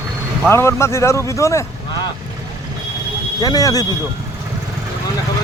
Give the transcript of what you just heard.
ભાણવડમાંથી દારૂ પીધો ને? હા. કેને ત્યાંથી પીધો? મને ખબર.